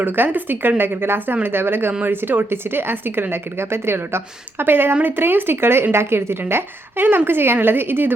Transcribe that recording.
കൊടുക്കുക. എന്നിട്ട് സ്റ്റിക്കർ ഉണ്ടാക്കിയെടുക്കുക. ലാസ്റ്റ് നമ്മൾ ഇതേപോലെ ഗം ഒഴിച്ചിട്ട് ഒട്ടിച്ചിട്ട് ആ സ്റ്റിക്കർ ഉണ്ടാക്കിയെടുക്കുക. അപ്പോൾ ഇത്രയേ ഉള്ളൂ കേട്ടോ. അപ്പോൾ ഇതാ നമ്മൾ ഇത്രയും സ്റ്റിക്കർ ഉണ്ടാക്കിയെടുത്തിട്ടുണ്ട്. അതിന് നമുക്ക് ചെയ്യാനുള്ളത് ഇത്.